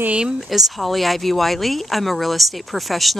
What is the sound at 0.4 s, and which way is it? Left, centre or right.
Speech, centre.